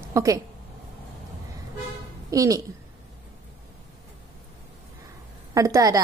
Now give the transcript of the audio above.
Okay, ഇനി അടുത്ത ആരാ?